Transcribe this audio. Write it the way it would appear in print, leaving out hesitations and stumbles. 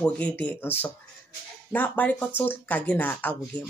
Gị dị nsọ. Na mkparịkọta ụka gị na agwụ gị.